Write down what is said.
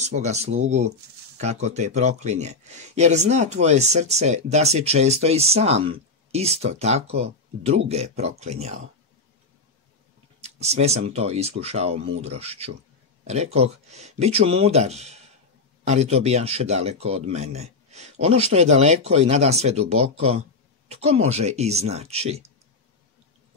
Svoga slugu kako te proklinje, jer zna tvoje srce da si često i sam isto tako druge proklinjao. Sve sam to iskušao mudrošću. Rekoh, bit ću mudar, ali to bijaše daleko od mene. Ono što je daleko i nadasve duboko, tko može iznaći?